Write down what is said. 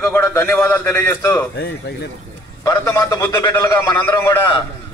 కూడా ధన్యవాదాలు తెలియజేస్తూ భరతమాత ముద్దు బిడ్డలుగా మనందరం కూడా.